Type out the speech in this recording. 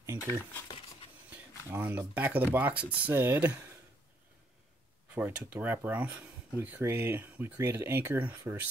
Anker. On the back of the box it said, before I took the wrapper off, we created Anker for